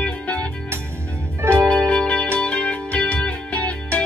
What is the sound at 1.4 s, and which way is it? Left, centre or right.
Music, right.